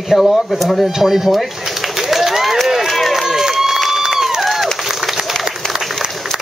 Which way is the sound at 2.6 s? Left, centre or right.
Centre.